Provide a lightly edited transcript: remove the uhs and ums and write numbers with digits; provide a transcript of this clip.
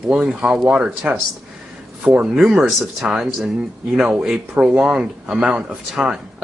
Boiling hot water test for numerous of times and, you know, a prolonged amount of time.